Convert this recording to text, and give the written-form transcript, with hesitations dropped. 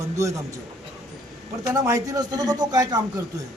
बंधू आहेत आमचे, पण त्यांना माहिती नसतं ना का तो काय काम करतोय.